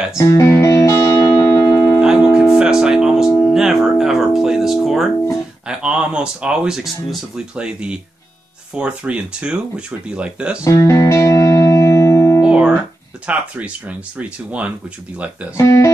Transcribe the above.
I will confess I almost never ever play this chord. I almost always exclusively play the 4, 3, and 2, which would be like this, or the top three strings, 3, 2, 1, which would be like this.